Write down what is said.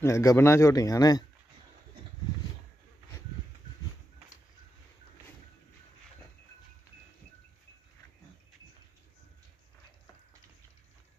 گبھناں جھوٹیاں نیں۔